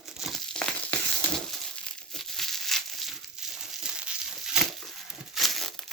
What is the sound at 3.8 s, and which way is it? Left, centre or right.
Crumpling, centre.